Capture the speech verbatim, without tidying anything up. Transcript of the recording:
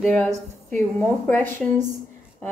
There are few more questions.